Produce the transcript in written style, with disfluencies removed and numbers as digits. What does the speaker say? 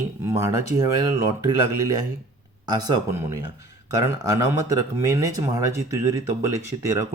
म्हाडाची ह्या वेळेला लॉटरी लागलेली आहे असं आपण म्हणूया, कारण अनामत रकमेनेच म्हाडाची तिजोरी तब्बल 113.